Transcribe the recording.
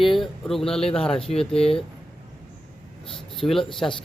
रुग्णालय धाराशिव येथे सिव्हिल शासकीय.